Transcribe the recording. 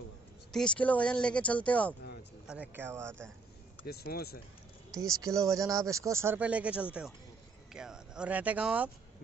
30 kilo वजन लेके चलते हो आप? हाँ जी। अरे क्या बात है। ये सोच है। 30 किलो वजन आप इसको सर पे लेके चलते हो, क्या बात है। और रहते कहाँ हो आप?